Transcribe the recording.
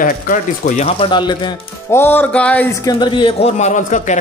है कट, इसको यहाँ पर डाल लेते हैं। और गाइस इसके अंदर भी एक और मार्वल्स का।